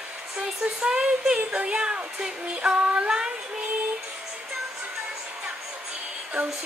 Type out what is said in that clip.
随时随地都要 treat me all like me。东西。